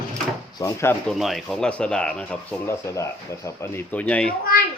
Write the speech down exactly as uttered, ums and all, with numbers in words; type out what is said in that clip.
สองชามตัวหน่อยของลาซาด้านะครับทรงลาซาด้านะครับ อันนี้ตัวใหญ่